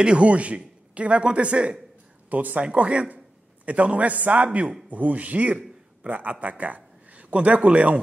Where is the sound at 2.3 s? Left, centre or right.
Right.